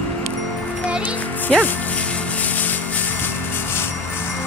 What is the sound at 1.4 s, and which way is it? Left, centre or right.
Speech, left.